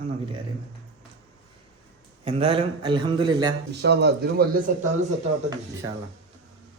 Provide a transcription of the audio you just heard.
നോക്കിയിട്ട് കാര്യമില്ല. എന്തായാലും അൽഹംദുലില്ലാ. ഇൻഷാ അല്ലാ, ഇതിലും വലിയ സെറ്റാവും, സെറ്റാവട്ടെ. ഇൻഷാ അല്ലാ.